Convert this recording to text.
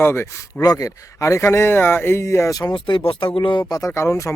হবে ব্লকের। আর এখানে এই সমস্ত এই বস্তাগুলো পাতার কারণ।